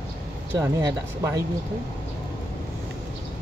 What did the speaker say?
ចុះអានេះឲ្យដាក់ស្បៃវាទៅ។